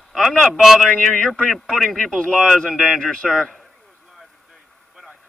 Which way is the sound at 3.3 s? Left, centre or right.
Centre.